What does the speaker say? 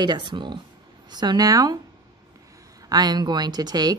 A decimal. So now I am going to take